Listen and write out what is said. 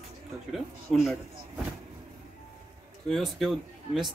এটা ওড়নাটা। তো কেউ মিস।